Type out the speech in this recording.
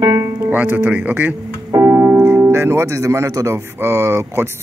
1, 2, 3. Okay. Then what is the minor third of chord?